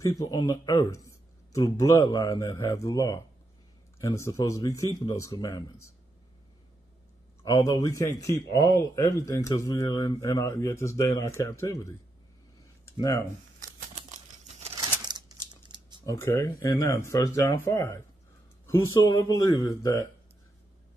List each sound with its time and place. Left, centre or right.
0.0 s speech: centre
7.4 s speech: centre
12.9 s speech: centre
14.8 s crumpling: centre
16.1 s speech: centre